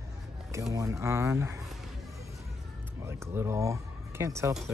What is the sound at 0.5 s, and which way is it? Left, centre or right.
Speech, centre.